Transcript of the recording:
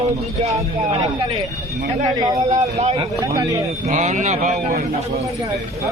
માનના ભાવ હોય.